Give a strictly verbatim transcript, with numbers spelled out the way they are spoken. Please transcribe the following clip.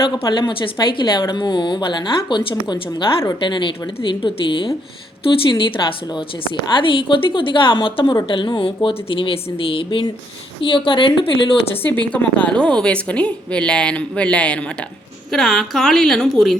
మరొక పళ్ళెం వచ్చేసి పైకి లేవడము వలన కొంచెం కొంచెంగా రొట్టెను అనేటువంటిది తింటూ తి తూచింది త్రాసులో వచ్చేసి. అది కొద్ది కొద్దిగా ఆ మొత్తము రొట్టెలను కోతి తినివేసింది. బిన్ ఈ యొక్క రెండు పిల్లులు వచ్చేసి బింక ముఖాలు వేసుకొని వెళ్ళాయన వెళ్ళాయన్నమాట. ఇక్కడ ఖాళీలను పూరించ.